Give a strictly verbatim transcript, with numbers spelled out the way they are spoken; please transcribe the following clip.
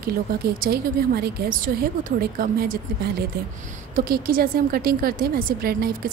Kilo का cake चाहिए, क्योंकि हमारे गेस्ट जो है वो थोड़े कम हैं जितने पहले थे। तो केक की जैसे हम कटिंग करते हैं वैसे ब्रेड नाइफ के।